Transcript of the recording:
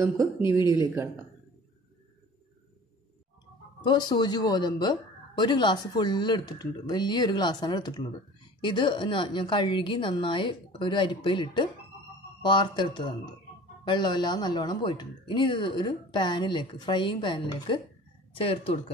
നമുക്ക് ഇനി വീഡിയോയിലേക്ക് കടക്കാം. ഇപ്പോൾ സൂചി ഗോതമ്പ് ഒരു ഗ്ലാസ് ഫുള്ള് എടുത്തിട്ടുണ്ട്. വലിയൊരു ഗ്ലാസ്സാണ് എടുത്തിട്ടുള്ളത്. ഇത് ഞാൻ കഴുകി നന്നായി ഒരു അരിപ്പയിലിട്ട് വാർത്തെടുത്തതാണ്. വെള്ളമെല്ലാം നല്ലോണം പോയിട്ടുണ്ട്. ഇനി ഇത് ഒരു പാനിലേക്ക്, ഫ്രൈയിങ് പാനിലേക്ക് ചേർത്ത് കൊടുക്കുക.